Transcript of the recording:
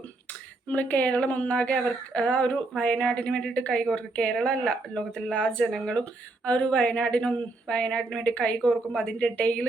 നമ്മൾ കേരളം ഒന്നാകെ അവർക്ക് ആ ഒരു വയനാടിന് വേണ്ടിയിട്ട് കൈകോർക്കും. കേരളമല്ല, ലോകത്തിലെ എല്ലാ ജനങ്ങളും ആ ഒരു വയനാടിന് വേണ്ടി കൈകോർക്കുമ്പോൾ അതിന്റെ ഇടയിൽ.